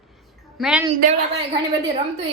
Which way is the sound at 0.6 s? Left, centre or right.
Centre.